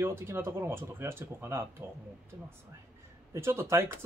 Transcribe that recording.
的なところもちょっと増やしていこうかなと思ってます。はい。で、ちょっと退屈。